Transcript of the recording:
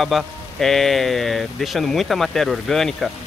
Acaba deixando muita matéria orgânica.